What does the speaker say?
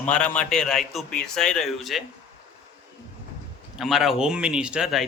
અમારા માટે રાયતું પીરસાઈ રહ્યું છે. અમારા હોમ મિનિસ્ટર.